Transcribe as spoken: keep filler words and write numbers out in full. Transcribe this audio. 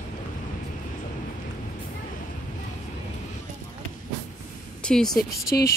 Two six two.